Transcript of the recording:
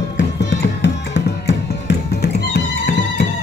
(no speech)